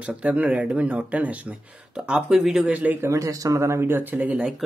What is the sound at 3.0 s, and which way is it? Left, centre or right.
Speech, right.